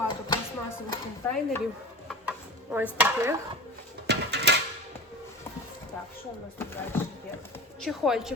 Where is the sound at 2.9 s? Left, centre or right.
Centre.